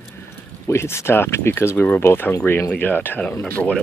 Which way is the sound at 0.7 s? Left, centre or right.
Left.